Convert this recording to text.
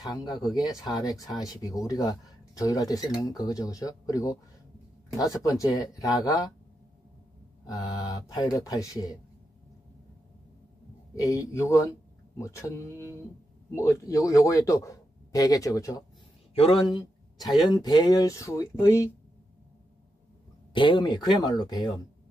상가 그게 440이고 우리가 조율할 때 쓰는 그거죠, 그죠? 그리고 다섯 번째 라가 880, A6은 뭐 1000, 뭐 요거에 또 배겠죠, 그죠? 요런 자연 배열수의 배음이에요. 그야말로 배음.